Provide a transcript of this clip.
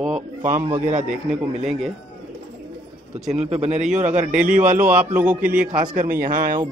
Farm वगैरह देखने को मिलेंगे, तो चैनल पे बने रहिए। और अगर दिल्ली वालों आप लोगों के लिए खासकर मैं यहाँ आया हूँ।